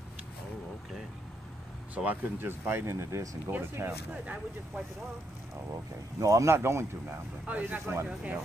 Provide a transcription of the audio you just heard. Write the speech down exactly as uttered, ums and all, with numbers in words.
Oh, okay. So I couldn't just bite into this and go to Yes, sir, you town. could. I would just wipe it off. Oh, okay. No, I'm not going to now. But I just Oh, you're not going to? Okay. wanted to know.